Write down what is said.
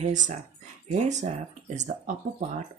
Hair shaft. Hair shaft is the upper part.